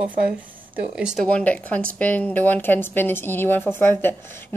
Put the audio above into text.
145 is the one that can't spin. The one can spin is ED145. The